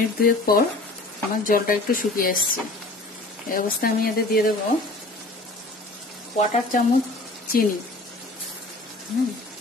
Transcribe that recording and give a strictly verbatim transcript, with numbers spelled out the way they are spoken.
Minute দুয়েক পর আমার জলটা একটু শুকিয়ে আসছে। এই অবস্থায় আমি এতে দিয়ে দেবো কোয়াটার চামচ চিনি। হুম।